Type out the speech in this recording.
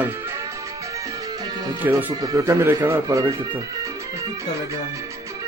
Ahí quedó súper, pero cambia de canal para ver qué tal. Aquí está la.